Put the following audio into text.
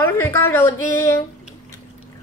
好似加咗嗰啲。